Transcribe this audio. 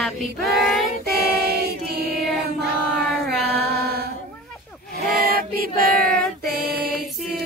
Happy birthday, dear Mara. Happy birthday to